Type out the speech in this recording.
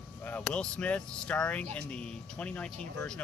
Will Smith starring in the 2019 version.